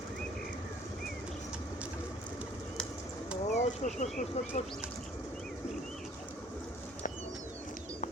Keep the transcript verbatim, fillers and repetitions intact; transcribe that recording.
Koş koş koş koş koş koş.